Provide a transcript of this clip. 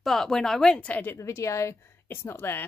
But when I went to edit the video, it's not there.